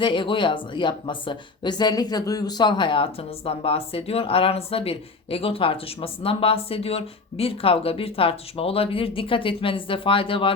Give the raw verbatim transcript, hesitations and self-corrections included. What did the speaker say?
Ego yaz- yapması, özellikle duygusal hayatınızdan bahsediyor. Aranızda bir ego tartışmasından bahsediyor. Bir kavga, bir tartışma olabilir. Dikkat etmenizde fayda var.